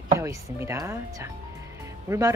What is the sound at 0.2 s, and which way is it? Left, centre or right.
Speech, centre.